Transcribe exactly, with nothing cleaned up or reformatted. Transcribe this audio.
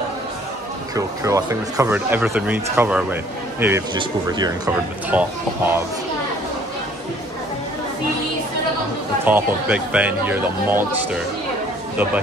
Cool, cool. I think we've covered everything we need to cover. Wait, maybe if we just go over here and covered the top of the top of Big Ben here, the monster, the